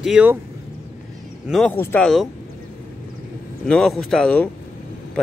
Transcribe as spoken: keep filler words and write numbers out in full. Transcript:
Tío, no ajustado, no ajustado.